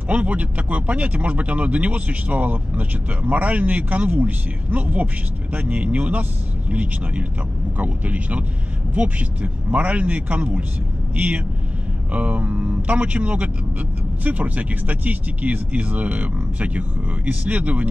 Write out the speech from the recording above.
Он вводит такое понятие, может быть, оно до него существовало, значит, моральные конвульсии. Ну, в обществе, да, не у нас лично или там у кого-то лично, вот в обществе моральные конвульсии. И там очень много цифр, всяких статистики, из всяких исследований.